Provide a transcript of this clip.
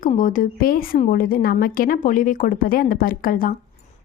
போது பேசும் பொழுது நமக்கென பொலிவை கொடுப்பதே அந்த பற்கள் தான்.